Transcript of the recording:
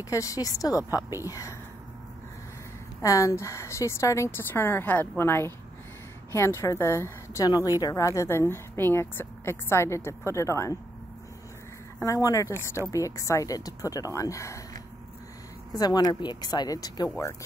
Because she's still a puppy. And she's starting to turn her head when I hand her the GentleLeader rather than being excited to put it on. And I want her to still be excited to put it on, because I want her to be excited to go work.